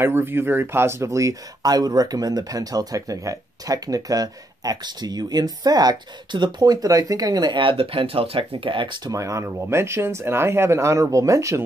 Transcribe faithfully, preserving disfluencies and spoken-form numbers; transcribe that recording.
Review very positively, I would recommend the Pentel Technika, Technika X to you. In fact, to the point that I think I'm gonna add the Pentel Technika X to my honorable mentions, and I have an honorable mention